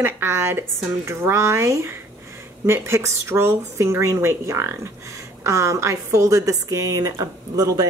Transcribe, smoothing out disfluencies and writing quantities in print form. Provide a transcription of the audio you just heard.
I'm gonna add some dry Knit Picks Stroll fingering weight yarn. I folded the skein a little bit.